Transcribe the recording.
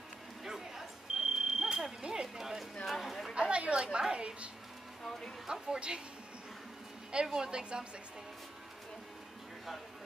I'm not trying to be mean or anything, but No, I thought you were like my age. How old are you? I'm 14. Everyone thinks I'm 16. Yeah.